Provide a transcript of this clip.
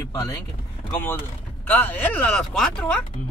Palenque. Como él a las 4, ¿va?